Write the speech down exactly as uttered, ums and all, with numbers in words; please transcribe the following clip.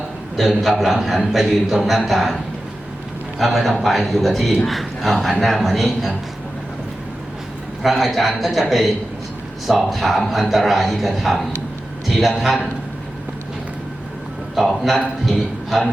เดินกลับหลังหันไปยืนตรงหน้าต่าง เอาไม่ต้องไปอยู่กับที่เอาหันหน้ามานี้ครับ พระอาจารย์ก็จะไป สอบถามอันตรายิกธรรมทีละท่าน ตอบนัตถิพัน